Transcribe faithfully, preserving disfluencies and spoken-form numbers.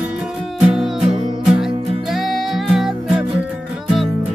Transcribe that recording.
Moonlight today never up.